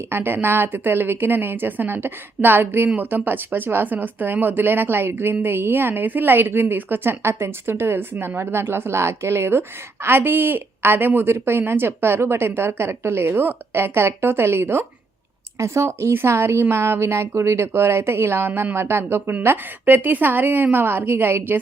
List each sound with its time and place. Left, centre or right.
0.1 s a woman's voice: right